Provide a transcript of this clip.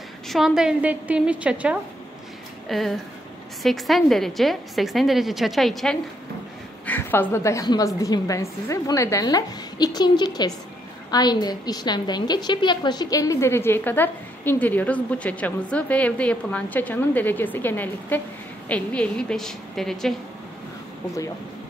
Şu anda elde ettiğimiz çaça 80 derece, 80 derece çaça içen fazla dayanmaz diyeyim ben size. Bu nedenle ikinci kez aynı işlemden geçip yaklaşık 50 dereceye kadar indiriyoruz bu çaçamızı ve evde yapılan çaçanın derecesi genellikle 50-55 derece oluyor.